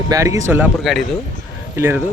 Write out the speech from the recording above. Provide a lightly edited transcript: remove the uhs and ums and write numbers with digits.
ಬ್ಯಾಡಗಿ ಸೊಲ್ಲಾಪುರ ಗಾಡಿದು ಇಲ್ಲಿರೋದು.